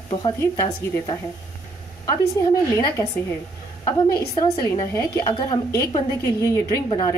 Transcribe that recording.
बहुत ही ताजगी देता है। अब इसे हमें लेना कैसे है? अब हमें इस तरह से लेना है कि अगर हम एक बंदे के लिए ये ड्रिंक बना रहे